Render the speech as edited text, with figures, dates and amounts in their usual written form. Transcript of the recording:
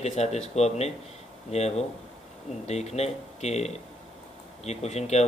के साथ इसको आपने जो है वो देखना है कि ये क्वेश्चन क्या।